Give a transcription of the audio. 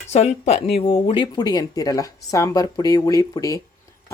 ಸ್ವಲ್ಪ ನೀವು ಹುಳಿ ಪುಡಿ ಅಂತೀರಲ್ಲ, ಸಾಂಬಾರು ಪುಡಿ, ಹುಳಿ ಪುಡಿ.